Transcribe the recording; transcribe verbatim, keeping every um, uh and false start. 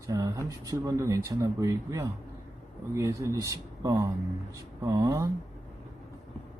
자, 삼십칠 번도 괜찮아 보이고요. 여기에서 이제 십 번, 십 번.